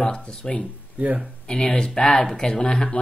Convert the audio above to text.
Lost the swing. Yeah. And it was bad because when